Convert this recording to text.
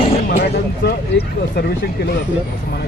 मराठ्यांचं एक सर्वेक्षण केलं जातं असं म्हणायचं.